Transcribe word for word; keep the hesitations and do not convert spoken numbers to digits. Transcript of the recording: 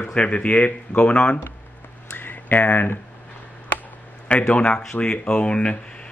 Claire Vivier going on, and I don't actually own.